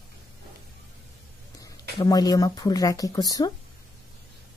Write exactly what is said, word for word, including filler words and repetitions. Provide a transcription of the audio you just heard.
र मैले Yoma full राखेको छु।